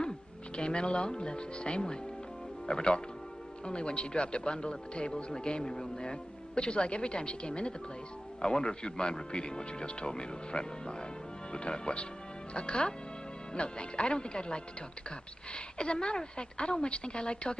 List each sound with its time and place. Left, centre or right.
0.6 s speech: left